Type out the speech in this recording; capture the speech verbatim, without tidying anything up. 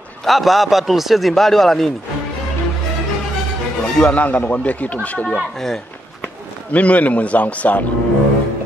Hapa hapa tu, sichezi mbali wala nini. Unajua Nanga, nikwambie kitu mshikaji wangu. Eh. Mimi wewe ni mwenzangu sana.